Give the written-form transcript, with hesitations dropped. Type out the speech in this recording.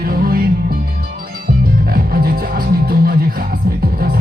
माझी चाशनी, तू माझी खास, मी तुझा.